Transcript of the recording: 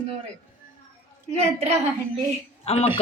നിങ്ങൾ എത്ര വേണ്ടേ? നമുക്ക്.